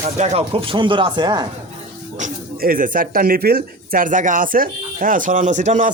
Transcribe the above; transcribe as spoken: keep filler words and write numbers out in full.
দেখাও, খুব সুন্দর আছে। হ্যাঁ, এই যে চারটা নিপিল চার জায়গা আছে, হ্যাঁ, ছড়ানো ছিটানো আছে।